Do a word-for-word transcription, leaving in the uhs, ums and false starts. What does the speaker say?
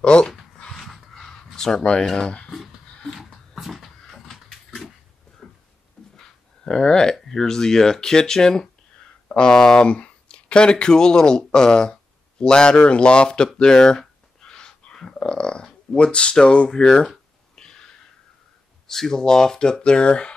Oh, start my, uh, all right, here's the uh, kitchen. Um, kind of cool little uh, ladder and loft up there. Uh, wood stove here. See the loft up there.